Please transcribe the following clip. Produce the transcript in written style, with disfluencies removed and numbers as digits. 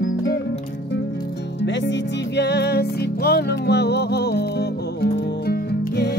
Mais si tu viens, si prends-moi, oh, oh, oh, yeah.